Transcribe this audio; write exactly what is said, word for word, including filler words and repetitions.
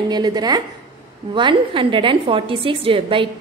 இங்கே எழுதுகிறேன் one hundred and forty six by.